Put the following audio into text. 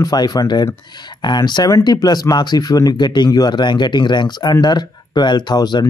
500, and 70 plus marks if you are getting your rank, getting ranks under 12,000.